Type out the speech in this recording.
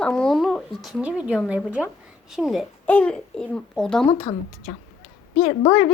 Ama onu ikinci videomda yapacağım. Şimdi odamı tanıtacağım. Böyle bir